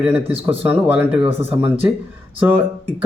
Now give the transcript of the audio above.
వీడియోని తీసుకొస్తున్నాను వాలంటీర్ వ్యవస్థ సంబంధించి. సో ఇక్కడ.